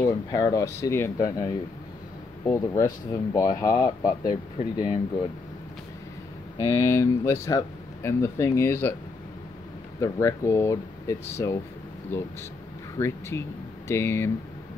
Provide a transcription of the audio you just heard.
And Paradise City, and don't know all the rest of them by heart, but they're pretty damn good. And the thing is that the record itself looks pretty damn